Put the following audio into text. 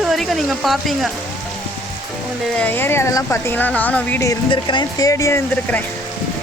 வரைக்கும் நீங்கள் பார்ப்பீங்க. இந்த ஏரியாலெல்லாம் பார்த்தீங்கன்னா நானும் வீடு இருந்திருக்கிறேன், தேடியும் இருந்திருக்கிறேன்.